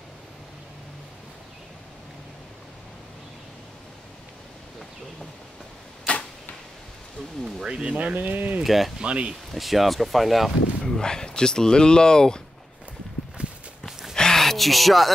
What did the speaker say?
Ooh, right in there. Money. Okay. Money. Nice job. Let's go find out. Ooh, just a little low. You shot.